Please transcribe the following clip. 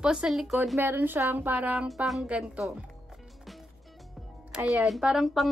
Tapos sa likod, meron siyang parang pang ganto. Ayan, parang pang